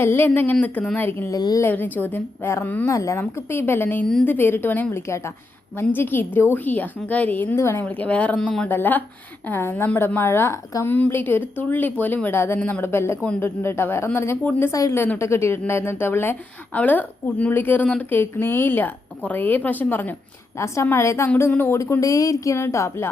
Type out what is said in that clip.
Bella എന്തെങ്ങനെ നിൽക്കുന്നതായിരിക്കില്ല എല്ലാവരും ചോദ്യം. വേറെ ഒന്നുമല്ല, നമുക്കിപ്പോൾ ഈ ബെല്ലനെ എന്ത് പേരിട്ട് വേണമെങ്കിൽ വിളിക്കാം കേട്ടോ. വഞ്ചകി, ദ്രോഹി, അഹങ്കാരി, എന്ത് വേണമെങ്കിൽ വിളിക്കാം. വേറൊന്നും കൊണ്ടല്ല, നമ്മുടെ മഴ കംപ്ലീറ്റ് ഒരു തുള്ളി പോലും വിടാതെ തന്നെ നമ്മുടെ ബെല്ല കൊണ്ടിട്ടുണ്ട് കേട്ടോ. വേറെ എന്ന് പറഞ്ഞാൽ കൂടിന്റെ സൈഡിലായിരുന്നു കേട്ടോ കെട്ടിയിട്ടുണ്ടായിരുന്നു കേട്ടോ. അവൾ കൂടിനുള്ളിൽ കയറുന്നുണ്ട് കേൾക്കണേ ഇല്ല. കുറേ പ്രാവശ്യം പറഞ്ഞു. ലാസ്റ്റ് ആ മഴയത്ത് അങ്ങോട്ടും ഇങ്ങോട്ടും ഓടിക്കൊണ്ടേ ഇരിക്കുകയാണ് കേട്ടോ. അപ്പോൾ.